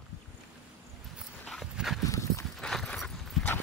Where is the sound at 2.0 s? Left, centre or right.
Left.